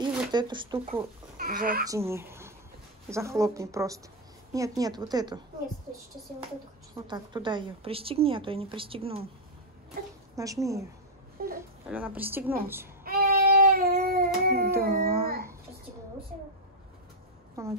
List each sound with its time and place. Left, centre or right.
0.0 s speech: centre
1.4 s speech: right
1.9 s a woman's voice: centre
7.1 s a woman's voice: centre
10.3 s a woman's voice: centre
11.4 s speech: right
11.9 s a woman's voice: centre
13.0 s child singing: right
14.8 s a sound: right
17.6 s a woman's voice: centre